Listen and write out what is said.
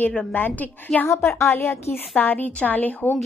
Romantic. यहाँ पर आलिया की सारी चालें होंगी।